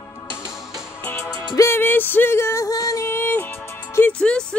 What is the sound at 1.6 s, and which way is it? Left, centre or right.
Music, left.